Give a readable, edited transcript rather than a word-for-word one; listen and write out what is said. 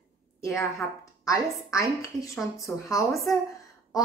Ihr habt alles eigentlich schon zu Hause.